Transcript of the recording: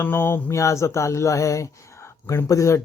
मित्रांनो, मी आज आता आलेलो आहे गणपतीसाठी.